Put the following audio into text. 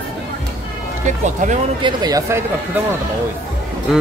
結構食べ物系とか野菜とか果物とか多いです。